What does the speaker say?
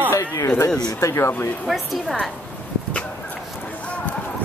Thank you. Thank you. Thank you, Aubrey. Where's Steve at?